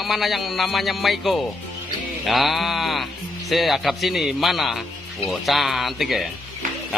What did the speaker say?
Mana yang namanya Maiko? Nah, saya hadap sini mana? Wah, cantik ya.